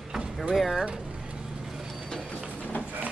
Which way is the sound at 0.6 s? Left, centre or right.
Centre.